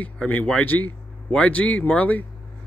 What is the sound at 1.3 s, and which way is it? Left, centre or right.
Speech, left.